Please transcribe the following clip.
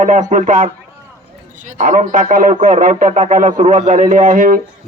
असतील तर आणून टाका लवकर. रावट्या टाकायला सुरुवात झालेली आहे.